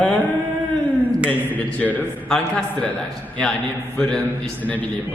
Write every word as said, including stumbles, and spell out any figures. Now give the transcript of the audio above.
Neyse, geçiyoruz. Ankastreler. Yani fırın, işte ne bileyim.